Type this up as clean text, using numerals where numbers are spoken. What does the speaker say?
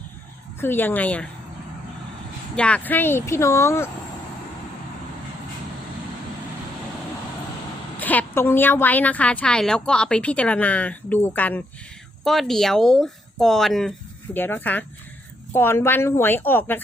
คือยังไงอะ อยากให้พี่น้อง แคปตรงเนี้ยไว้นะคะ ใช่แล้วก็เอาไปพิจารณาดูกัน ก็เดี๋ยวก่อนเดี๋ยวนะคะ ก่อนวันหวยออกนะคะ